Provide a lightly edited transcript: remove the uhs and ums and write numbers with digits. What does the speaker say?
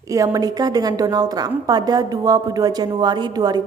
Ia menikah dengan Donald Trump pada 22 Januari.